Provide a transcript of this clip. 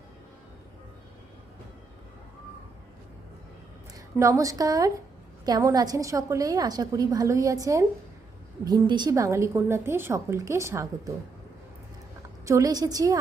নমস্কার, কেমন আছেন সকলে? আশা করি ভালোই আছেন। ভিনদেশি বাঙালি কন্যাতে সকলকে স্বাগত। চলে এসেছি।